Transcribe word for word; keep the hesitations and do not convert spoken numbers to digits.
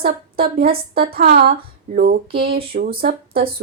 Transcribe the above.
सप्तभ्यस्तथा लोकेषु सप्तसु.